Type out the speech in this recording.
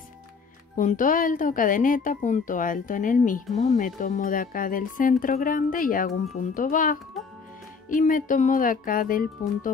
Punto alto, cadeneta, punto alto en el mismo. Me tomo de acá del centro grande y hago un punto bajo. Y me tomo de acá del punto